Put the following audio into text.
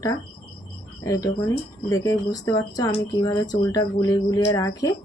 এইটুকুনি দেখেই বুঝতে পারছো আমি কিভাবে চুলটা গুলিয়ে গুলিয়ে রাখি।